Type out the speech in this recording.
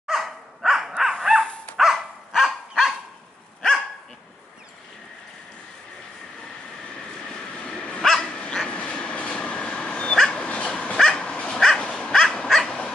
(no speech)